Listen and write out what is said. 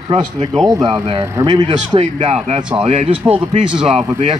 Crust of the gold down there. Or maybe just straightened out, that's all. Yeah, just pulled the pieces off with the